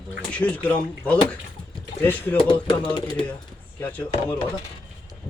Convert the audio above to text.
200 gram balık 5 kilo balıktan ağır geliyor ya. Gerçi hamur var da.